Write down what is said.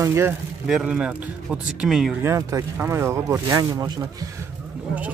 Berilmayapti. 32 ming yurgan, tak hamma yog'i bor, yangi mashina.